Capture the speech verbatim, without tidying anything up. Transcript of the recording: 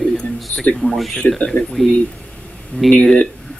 We can stick more shit that if we need it.